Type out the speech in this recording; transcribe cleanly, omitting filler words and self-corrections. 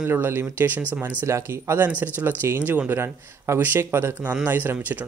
Limitations മനസ്സിലാക്കി അതനുസരിച്ചുള്ള change കൊണ്ടുവരാൻ അഭിഷേക് പഥക് നന്നായി ശ്രമിച്ചിട്ടുണ്ട്.